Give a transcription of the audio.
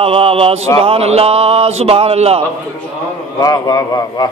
واہ واہ، سبحان اللہ، سبحان اللہ۔ واہ، واہ، واہ، واہ۔